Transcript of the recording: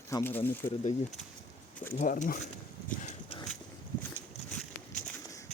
Камера не передає так гарно.